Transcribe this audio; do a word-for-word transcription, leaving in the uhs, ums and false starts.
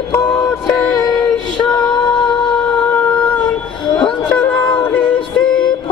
Deportation. Won't allow his deportation.